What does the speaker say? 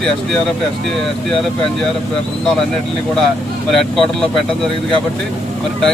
SDRF, NDRF బృందాలన్నింటినీ కూడా మరి head క్వార్టర్లో పెట్టడం జరిగింది. కాబట్టి మరి.